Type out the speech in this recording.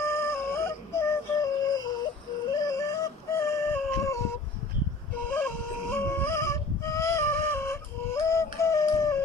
(no speech)